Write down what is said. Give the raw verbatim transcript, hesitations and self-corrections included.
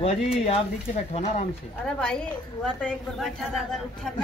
बुआ जी आप नीचे बैठो ना आराम से। अरे भाई बुआ तो एक बार बैठा था, अगर उठा।